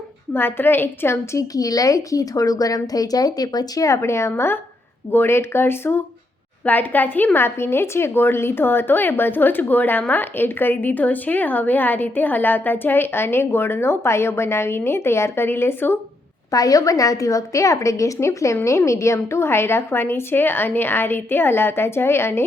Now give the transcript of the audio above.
માત્ર એક ચમચી ઘી લઈ ઘી થોડું ગરમ થઈ જાય તે પછી આપણે આમાં ગોળ એડ કરશું. વાટકાથી માપીને જે ગોળ લીધો હતો એ બધો જ ગોળ આમાં એડ કરી દીધો છે. હવે આ રીતે હલાવતા જઈ અને ગોળનો પાયો બનાવીને તૈયાર કરી લેશું. પાયો બનાવતી વખતે આપણે ગેસની ફ્લેમને medium two high રાખવાની છે અને આ રીતે હલાવતા જઈ અને